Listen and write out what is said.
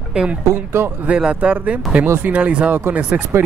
En punto de la tarde hemos finalizado con esta experiencia.